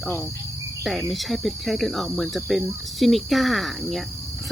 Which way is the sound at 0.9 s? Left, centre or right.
Centre.